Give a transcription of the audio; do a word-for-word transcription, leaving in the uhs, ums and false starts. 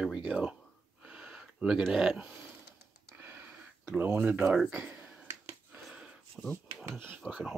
There we go. Look at that. Glow in the dark. Oh, that's fucking horrible.